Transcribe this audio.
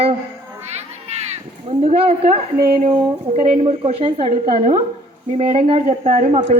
ముందుగా నేను ఒక 2-3 క్వశ్చన్స్ అడుగుతాను. మీ మేడం గారు చెప్పారు మా పిల్లలు.